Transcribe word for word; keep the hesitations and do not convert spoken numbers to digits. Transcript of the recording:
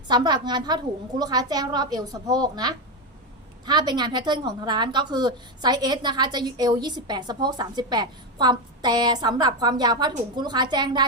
สำหรับงานผ้าถุงคุณลูกค้าแจ้งรอบเอวสะโพกนะ ถ้าเป็นงาน pattern ของทางร้านก็คือไซส์ S นะคะจะเอวยี่สิบแปดสะโพกสามสิบแปด ความแต่สำหรับความยาวผ้าถุงคุณลูกค้าแจ้งได้